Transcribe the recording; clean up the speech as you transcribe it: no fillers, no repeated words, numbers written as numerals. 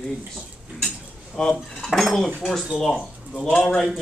80s. We will enforce the law. The law right